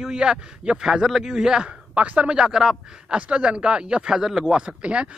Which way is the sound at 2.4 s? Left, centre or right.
Centre.